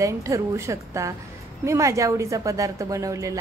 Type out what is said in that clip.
ठरवू शकता. मी माझ्या आवडीचा पदार्थ बनवलेला.